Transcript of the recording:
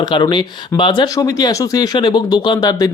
কারণে বাজার সমিতি অ্যাসোসিয়েশন এবং দোকানদারদের।